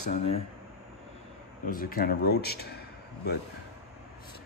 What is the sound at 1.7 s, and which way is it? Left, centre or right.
Speech, left.